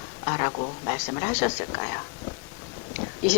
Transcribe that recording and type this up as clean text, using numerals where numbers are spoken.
라고 말씀을 하셨을까요?